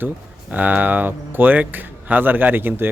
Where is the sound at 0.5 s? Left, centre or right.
Right.